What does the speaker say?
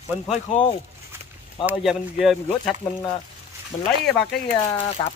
Mình phơi khô. Mà bây giờ mình về mình rửa sạch, mình lấy ba cái tạp.